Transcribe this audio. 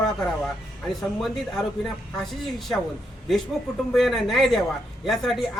करावा आणि संबंधित आरोपींना फाशीची शिक्षा होऊन देशमुख कुटुंबियांना न्याय द्यावा यासाठी.